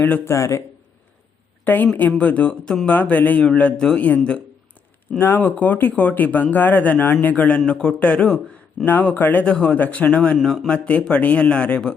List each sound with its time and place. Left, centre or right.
0.3 s speech: left
1.6 s a woman's voice: left
5.1 s speech: left
10.3 s speech: centre
10.7 s speech: centre